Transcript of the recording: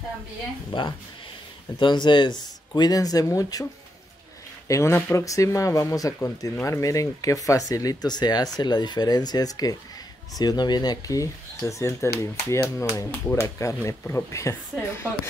También. Va. Entonces, cuídense mucho. En una próxima vamos a continuar. Miren qué facilito se hace. La diferencia es que si uno viene aquí, se siente el infierno en pura carne propia. Se va.